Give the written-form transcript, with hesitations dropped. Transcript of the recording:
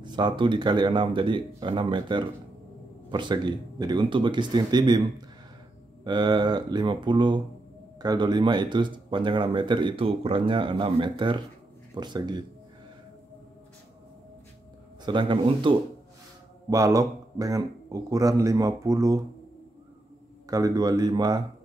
1 dikali 6, jadi 6 meter persegi. Jadi untuk bekisting T-beam 50 kali 25 itu panjang 6 meter, itu ukurannya 6 meter persegi. Sedangkan untuk balok dengan ukuran 50 kali 25